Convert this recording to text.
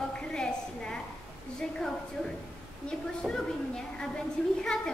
Określa, że Kopciuch nie poślubi mnie, a będzie mi chatę.